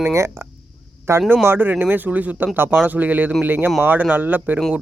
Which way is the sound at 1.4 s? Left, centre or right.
Right.